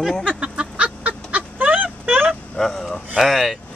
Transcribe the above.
Uh-oh. Alright.